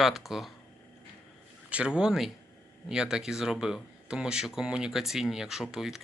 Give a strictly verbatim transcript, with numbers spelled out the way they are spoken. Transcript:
Спочатку червоний, я так і зробив, тому що комунікаційні, якщо.